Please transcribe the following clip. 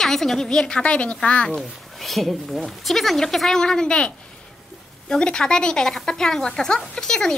안에서는 여기 위에를 닫아야 되니까. 이게 뭐야? 집에서는 이렇게 사용을 하는데 여기를 닫아야 되니까 얘가 답답해하는 것 같아서 택시에서는.